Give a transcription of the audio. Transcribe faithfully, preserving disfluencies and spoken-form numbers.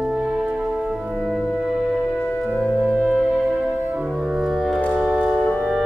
(no speech)